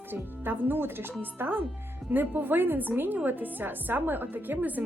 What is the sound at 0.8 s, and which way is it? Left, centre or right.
Music, right.